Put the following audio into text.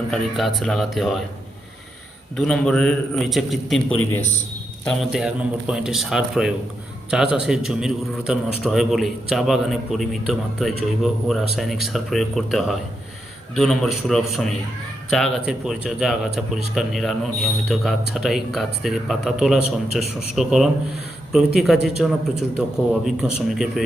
গাছ লাগাতে হয়। 2 নম্বরে রয়েছে কৃত্রিম পরিবেশ। তার মধ্যে 1 নম্বর পয়েন্টে সার প্রয়োগ। চা চাষের জমির উর্বরতা নষ্ট হয় বলে চা বাগানে পরিমিত মাত্রায় জৈব ও রাসায়নিক সার প্রয়োগ করতে হয়। 2 নম্বর সুলভ শ্রমিক। চা গাছের পরিচর্যা, আগাছা পরিষ্কার, নিড়ানো, নিয়মিত গাছ ছাঁটাই, গাছ থেকে পাতা তোলা, সঞ্চয় শুষ্ককরণ প্রভৃতি কাজের জন্য প্রচুর দক্ষ ও অভিজ্ঞ শ্রমিকের প্রয়োজন।